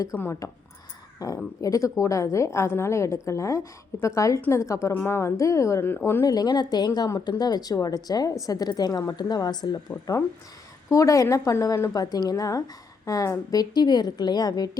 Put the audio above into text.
எடுக்க மாட்டோம், எடுக்கக்கூடாது, அதனால் எடுக்கலை. இப்போ கழட்டினதுக்கப்புறமா வந்து ஒரு ஒன்றும் இல்லைங்க, நான் தேங்காய் மட்டும்தான் வச்சு உடச்சேன். செதுற தேங்காய் மட்டும்தான் வாசலில் போட்டோம். கூட என்ன பண்ணுவேன்னு பார்த்தீங்கன்னா, வெட்டி வேர் இருக்கு இல்லையா, வெட்டி.